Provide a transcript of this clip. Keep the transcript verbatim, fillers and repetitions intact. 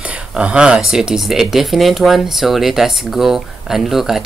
Uh-huh, so it is a definite one. So let us go and look at.